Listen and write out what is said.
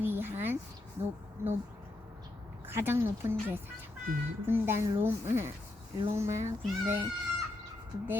위한 가장 높은 제사장. 분단 로마 군대.